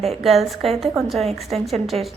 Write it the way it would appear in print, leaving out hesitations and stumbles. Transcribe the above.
గర్ల్స్కి అయితే కొంచెం ఎక్స్టెన్షన్.